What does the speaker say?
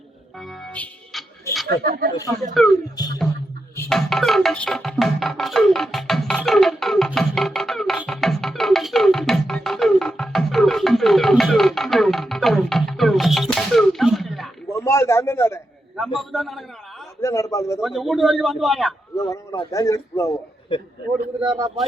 உங்க அம்மா இது அந்த நட. நம்ம அப்படிதான் நடக்கிறானா? அப்படிதான் நடப்பாங்க. கொஞ்சம் வீட்டு வரைக்கும் வந்து வாயா. ஐயோ, வேணாம், வேணாம், டேஞ்சரஸ் ஆகும். போட்டு கொடுக்காரா.